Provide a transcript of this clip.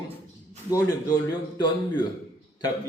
Zorluyorum, zorluyorum, dönmüyor. Tabii.